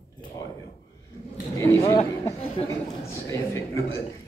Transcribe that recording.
Det røg jo ind i filmen. Så jeg fik noget.